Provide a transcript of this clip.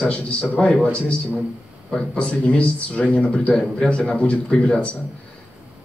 62, и волатильности мы последний месяц уже не наблюдаем, вряд ли она будет появляться.